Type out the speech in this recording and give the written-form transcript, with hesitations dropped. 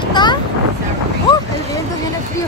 ¿Está? El viento viene frío.